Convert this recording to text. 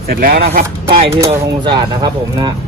เสร็จแล้วนะครับ ป้ายที่เราทำความสะอาดนะครับผมนะ